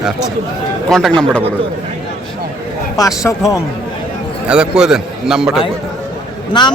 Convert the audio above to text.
আচ্ছা, কন্ট্যাক্ট নাম্বারটা বলে দেন। 500 কম। আচ্ছা, কয়ে দেন নাম্বারটা, কয়ে দেন।